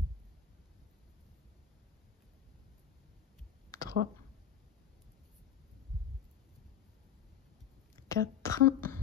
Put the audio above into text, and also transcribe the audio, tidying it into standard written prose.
3, 4.